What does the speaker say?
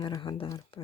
Енергодар.